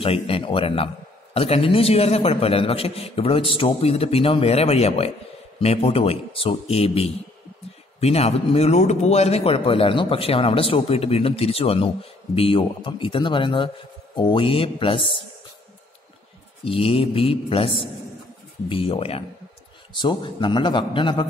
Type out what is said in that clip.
Straight line ഒരെണ്ണം. അത് continue ചെയ്യുമായിരുന്നെ കുഴപ്പമില്ലായിരുന്നു. പക്ഷേ ഇവിടെ വെച്ച് സ്റ്റോപ്പ് ചെയ്തിട്ട് പിന്നെ അവൻ വേറെ വഴിയാണ് പോയത്, മേപ്പോട്ട് പോയി. So AB. പിന്നെ മേളോട്ട് പോവായിരുന്നേ കുഴപ്പമില്ലായിരുന്നു, പക്ഷേ അവൻ അവിടെ സ്റ്റോപ്പ് ചെയ്തിട്ട് വീണ്ടും തിരിച്ചു വന്നു, BO. അപ്പം ഇതെന്ന് പറയുന്നത് OA plus AB plus BO ആണ്. സോ നമ്മളുടെ വർക്ക് ഡൺ അപ്പം.